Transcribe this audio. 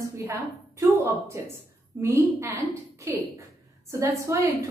We have two objects, me and cake. So that's why I